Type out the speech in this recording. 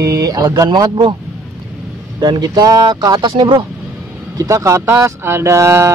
Elegan banget bro. Dan kita ke atas nih bro. Kita ke atas ada.